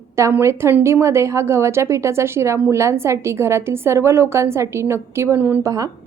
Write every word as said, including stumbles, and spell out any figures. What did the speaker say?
त्यामुळे थंडीमध्ये हा गव्हाच्या पिठाचा शिरा मुलांसाठी, घरातील सर्व लोकांसाठी नक्की बनवून पहा.